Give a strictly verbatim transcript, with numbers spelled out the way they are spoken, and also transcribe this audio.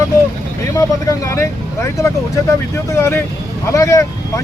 బీమా పథకం కానీ, రైతులకు ఉచిత విద్యుత్ కానీ, అలాగే.